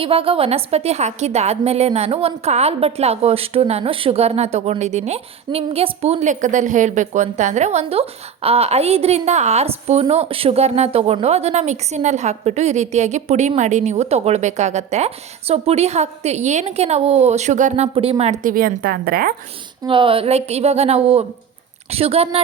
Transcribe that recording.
ಇವಾಗ ವನಸ್ಪತಿ ಹಾಕಿದ್ದಾದಮೇಲೆ ನಾನು ಒಂದು ಕಾಲು ಬಟ್ಲಾಗೋಷ್ಟು ನಾನು ಶುಗರ್ನ ತೊಗೊಂಡಿದ್ದೀನಿ. ನಿಮಗೆ ಸ್ಪೂನ್ ಲೆಕ್ಕದಲ್ಲಿ ಹೇಳಬೇಕು ಅಂತ ಅಂದರೆ ಒಂದು 5ರಿಂದ 6 ಸ್ಪೂನು ಶುಗರ್ನ ತೊಗೊಂಡು ಅದನ್ನು ಮಿಕ್ಸಿನಲ್ಲಿ ಹಾಕಿಬಿಟ್ಟು ಈ ರೀತಿಯಾಗಿ ಪುಡಿ ಮಾಡಿ ನೀವು ತೊಗೊಳ್ಬೇಕಾಗತ್ತೆ. ಸೊ ಪುಡಿ ಏನಕ್ಕೆ ನಾವು ಶುಗರ್ನ ಪುಡಿ ಮಾಡ್ತೀವಿ ಅಂತ ಅಂದರೆ, ಲೈಕ್ ಇವಾಗ ನಾವು ಶುಗರ್ನ.